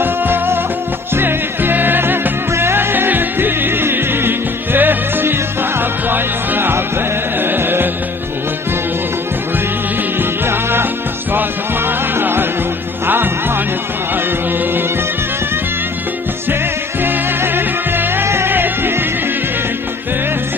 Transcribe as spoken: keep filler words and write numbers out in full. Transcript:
Që ke mreti të gjitha vajzave, bukuria s'ka të maru, aman të maru. Që ke mreti të.